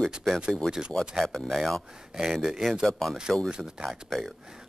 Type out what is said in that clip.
Expensive, which is what's happened now, and it ends up on the shoulders of the taxpayer.